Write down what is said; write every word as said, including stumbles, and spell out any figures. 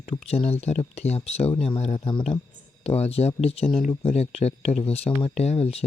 YouTube channel તરફથી આપ સૌને મારા રામ રામ. તો આજે આપણી ચેનલ ઉપર એક ટ્રેક્ટર વેચવા માટે આવેલ છે.